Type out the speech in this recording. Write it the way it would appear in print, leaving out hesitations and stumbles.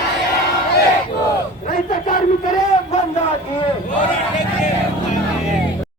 ರೈತ ಕಾರ್ಮಿಕರೇ ಒಂದಾಗಿ.